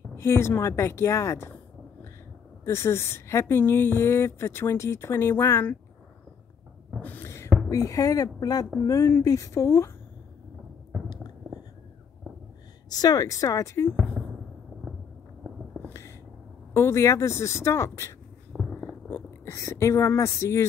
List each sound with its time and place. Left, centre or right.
0.1 s a woman's voice: left
2.6 s a woman's voice: left
7.0 s a sound: left
7.7 s a woman's voice: left
12.9 s speech: left
15.5 s a sound: centre
16.7 s a woman's voice: left
18.5 s a sound: centre
19.0 s speech: left